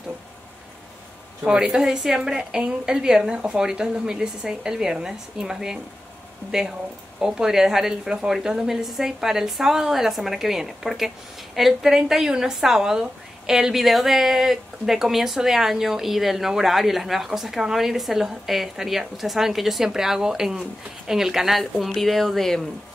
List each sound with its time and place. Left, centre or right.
1.4 s a woman's voice: centre